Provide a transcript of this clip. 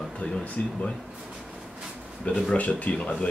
You want to see, boy? Better brush your teeth, otherwise.